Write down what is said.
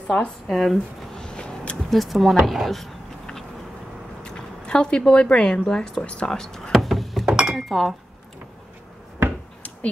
Sauce, and this is the one I use. Healthy Boy brand black soy sauce. That's all.